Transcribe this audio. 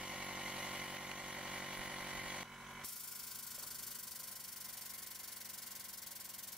(no speech)